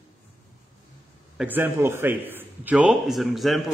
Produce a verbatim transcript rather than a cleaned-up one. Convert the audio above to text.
Example of faith. Job is an example.